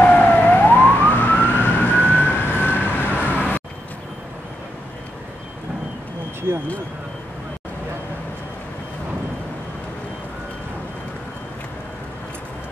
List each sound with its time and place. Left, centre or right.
0.0 s emergency vehicle: left